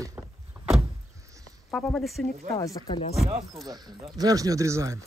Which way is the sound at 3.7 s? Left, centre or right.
Centre.